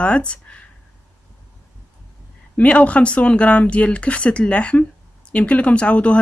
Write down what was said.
150 غرام ديال كفتة اللحم، يمكن لكم تعوضوها.